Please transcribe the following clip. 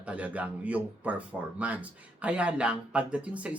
Talagang yung performance. Kaya lang, pagdating sa